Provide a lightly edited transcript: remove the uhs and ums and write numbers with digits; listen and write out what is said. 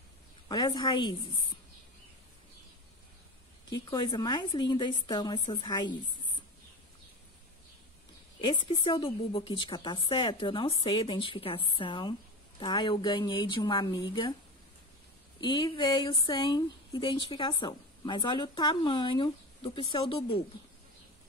Olha as raízes. Que coisa mais linda estão essas raízes. Esse pseudobulbo aqui de cataseto, eu não sei a identificação, tá? Eu ganhei de uma amiga e veio sem identificação. Mas olha o tamanho do pseudobulbo.